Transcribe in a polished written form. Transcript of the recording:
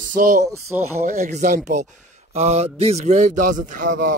So example, this grave doesn't have a